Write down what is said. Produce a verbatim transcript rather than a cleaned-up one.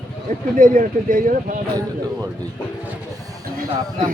একটু দেরি হলে একটু দেরি হলে। এটা তো বটেই। আপনার।